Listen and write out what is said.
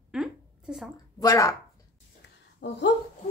C'est ça. Voilà. Recoucou.